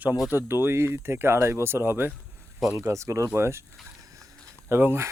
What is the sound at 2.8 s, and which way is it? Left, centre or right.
Speech, right.